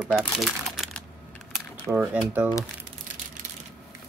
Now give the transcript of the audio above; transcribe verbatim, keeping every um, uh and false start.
Backplate for Intel.